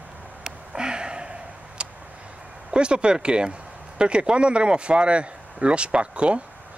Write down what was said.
Questo perché? Perché quando andremo a fare lo spacco,